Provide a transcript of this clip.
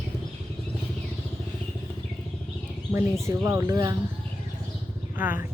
มื้อนี้สิเว้าเรื่อง